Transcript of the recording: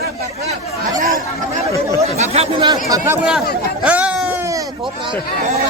ปากคาบขึ้นมาปากคาบขึ้นมาเอ้ยครบนะ